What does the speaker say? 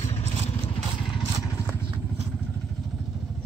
(no speech)